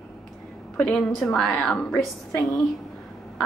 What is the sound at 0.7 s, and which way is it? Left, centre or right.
Speech, centre.